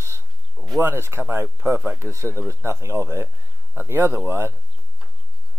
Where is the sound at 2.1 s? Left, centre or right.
Right.